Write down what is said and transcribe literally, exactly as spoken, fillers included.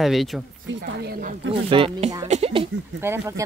Ese bicho. Sí, está bien al Sí. Mira. Pero porque